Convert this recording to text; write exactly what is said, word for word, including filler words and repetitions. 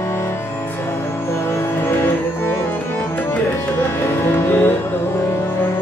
चाहता है वो कहने दो।